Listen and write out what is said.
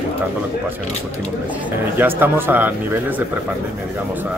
Repuntando la ocupación en los últimos meses. Ya estamos a niveles de prepandemia, digamos,